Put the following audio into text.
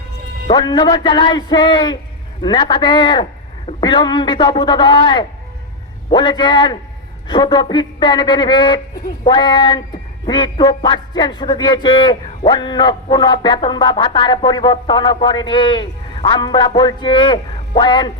ধন্যবাদ জানাই সেই নেতাদের বিলম্বিত বোধোদয়। বলেছেন শুধু fitment benefit 0.32% শুধু দিয়েছে, অন্য কোনো বেতন বা ভাতার পরিবর্তন করেনি। আমরা বলছি.